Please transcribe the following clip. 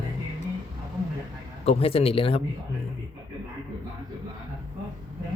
กบให้สนิทเลยนะครับ